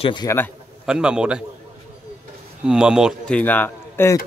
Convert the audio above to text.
Chuyển khiển này, ấn M1 đây. M1 thì là.